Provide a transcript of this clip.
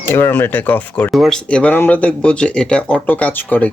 এবার আমরা এটাকে অফ করি। ভিউয়ার্স, এবার আমরা দেখব যে এটা অটো কাজ করে।